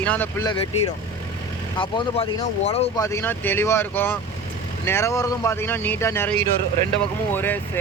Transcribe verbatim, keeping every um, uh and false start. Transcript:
அந்த புல்லை வெட்டிடும். அப்போ வந்து பார்த்தீங்கன்னா உழவு பார்த்தீங்கன்னா தெளிவாக இருக்கும். நிறவுறதும் பார்த்தீங்கன்னா நீட்டாக நிறவிட்டு வரும். ரெண்டு பக்கமும் ஒரே.